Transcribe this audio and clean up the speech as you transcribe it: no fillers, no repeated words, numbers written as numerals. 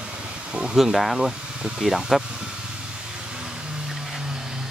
Gỗ hương đá luôn, cực kỳ đẳng cấp.